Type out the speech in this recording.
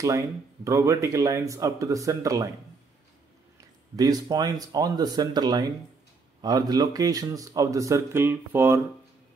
Line, draw vertical lines up to the center line. These points on the center line are the locations of the circle for